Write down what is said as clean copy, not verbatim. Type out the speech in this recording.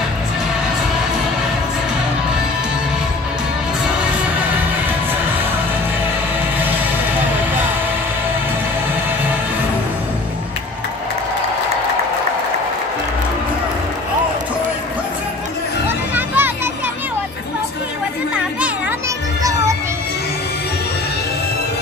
我的男朋友在下面，我是宝贝，我是宝贝，然后那只是无敌。